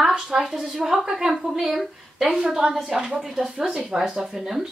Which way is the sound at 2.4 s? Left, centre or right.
Centre.